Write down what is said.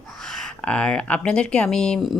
আর আপনাদেরকে আমি